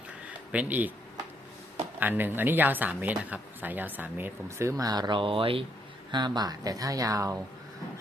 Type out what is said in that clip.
เป็นอีก อันหนึ่งอันนี้ยาว 3 เมตรนะครับ สายยาว 3 เมตร ผมซื้อมา105 บาท แต่ถ้ายาว